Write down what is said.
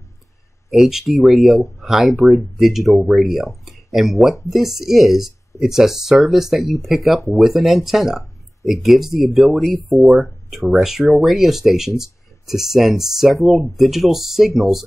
HD Radio, Hybrid Digital Radio. And what this is, it's a service that you pick up with an antenna. It gives the ability for terrestrial radio stations to send several digital signals.